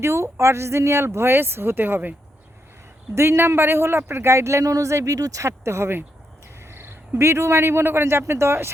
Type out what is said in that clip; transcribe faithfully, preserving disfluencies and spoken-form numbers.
Video original voice হতে হবে। দুই নাম্বারে হলো আপনার গাইডলাইন অনুযায়ী ভিডিও ছাড়তে হবে। ভিডিও মানে মনে করেন যে আপনি দশ।